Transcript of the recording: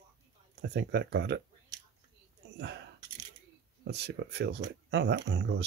I think that got it. Let's see what it feels like. Oh, that one goes.